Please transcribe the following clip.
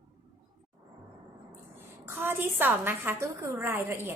ข้อที่ 2 นะคะก็คือรายละเอียด